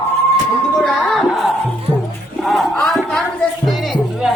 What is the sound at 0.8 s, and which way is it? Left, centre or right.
Music, centre.